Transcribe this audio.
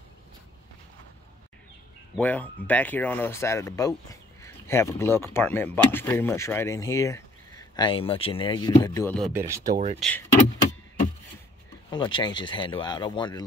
Well, back here on the other side of the boat, have a glove compartment box pretty much right in here. I ain't much in there. You can do a little bit of storage. I'm gonna change this handle out. I wanted a